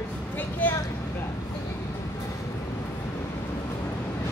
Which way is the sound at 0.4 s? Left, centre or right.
Left.